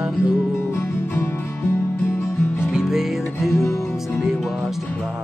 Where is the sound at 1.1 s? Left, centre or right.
Left.